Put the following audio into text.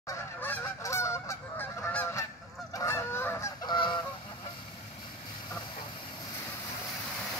(no speech)